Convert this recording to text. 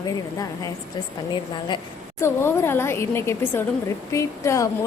காவேரி வந்து அழகாக எக்ஸ்பிரஸ் பண்ணியிருந்தாங்க. ஸோ ஓவராலாக இன்னைக்கு எபிசோடும் ரிப்பீட்.